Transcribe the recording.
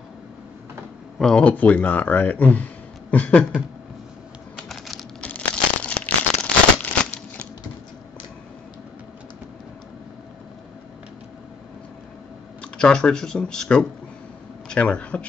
Well, hopefully not, right? Josh Richardson, Scope. Chandler